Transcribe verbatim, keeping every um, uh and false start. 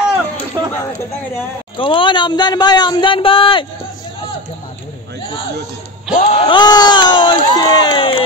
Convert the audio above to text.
Come on, Amdan bhai, Amdan bhai. Oh, shit.